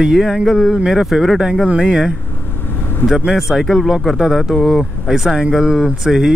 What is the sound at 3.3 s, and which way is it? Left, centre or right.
Speech, centre.